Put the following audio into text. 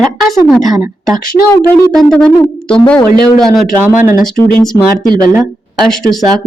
ಅಸಮಾಧಾನ. ತಕ್ಷಣ ಅವಳ ಬಳಿ ಬಂದವನು, ತುಂಬಾ ಒಳ್ಳೆಯವಳು ಅನ್ನೋ ಡ್ರಾಮಾ ನನ್ನ ಸ್ಟೂಡೆಂಟ್ಸ್ ಮಾಡ್ತಿಲ್ವಲ್ಲ, ಅಷ್ಟು ಸಾಕು.